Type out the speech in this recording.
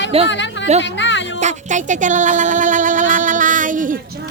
เดี๋ยว เดี๋ยว ใจ ใจ ใจละลายละลายละลายละลาย